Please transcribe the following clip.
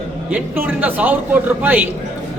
800ರಿಂದ 1000 ಕೋಟಿ ರೂಪಾಯಿ.